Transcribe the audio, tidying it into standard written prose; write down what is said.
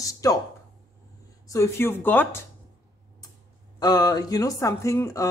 Stop. So if you've got, you know, something